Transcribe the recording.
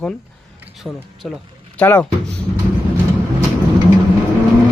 এখন শোনো, চলো চালাও।